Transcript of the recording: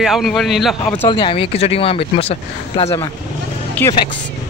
आउनु पऱ्यो नि। ल अब चल्ने हामी एकैचोटि उहाँ भेट्नुपर्छ प्लाजामा। क्युएफएक्स।